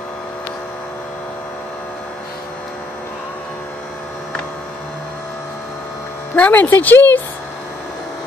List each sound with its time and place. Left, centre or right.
6.3 s speech: centre